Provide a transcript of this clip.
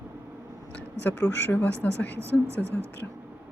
Запрошую вас на захід сонця завтра.